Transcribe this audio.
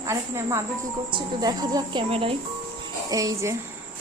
আর এখানে মাধু কি করছে একটু দেখা যাক ক্যামেরায়। এই যে।